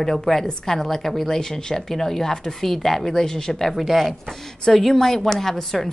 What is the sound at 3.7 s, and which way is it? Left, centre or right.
A woman's voice, centre.